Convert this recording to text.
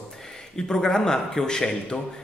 Il programma che ho scelto